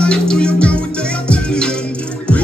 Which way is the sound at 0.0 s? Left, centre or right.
Centre.